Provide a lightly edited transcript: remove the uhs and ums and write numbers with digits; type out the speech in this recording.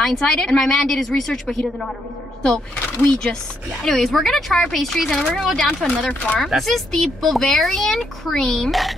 Blindsided, and my man did his research, but he doesn't know how to research. So we just, yeah. Anyways, we're going to try our pastries and then we're going to go down to another farm. This is the Bavarian cream.